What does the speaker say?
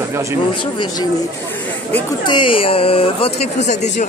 Virginie. Bonjour Virginie. Écoutez, votre épouse a des yeux.